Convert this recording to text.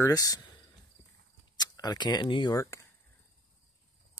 Curtis out of Canton, New York.